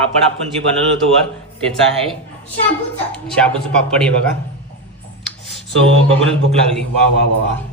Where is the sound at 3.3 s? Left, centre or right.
Centre.